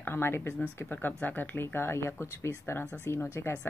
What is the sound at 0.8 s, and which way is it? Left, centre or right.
Speech, left.